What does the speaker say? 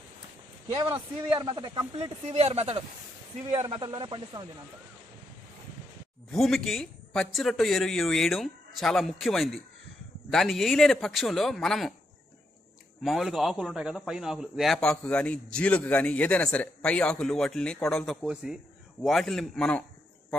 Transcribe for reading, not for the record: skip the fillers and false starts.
కేవలం CVR method, complete CVR method, CVR మెథడ్లోనే పండిస్తాం దీని అంతా. భూమికి పచ్చిరొట్ట ఎరువు వేయడం చాలా ముఖ్యమైనది. దాన్ని వేయలేని పక్షంలో మనము మామూలుగా ఆకులు ఉంటాయి కదా, పైన ఆకులు, వేపాకు కానీ జీలుకు కానీ ఏదైనా సరే పై ఆకులు వాటిని కొడవలతో కోసి వాటిని మనం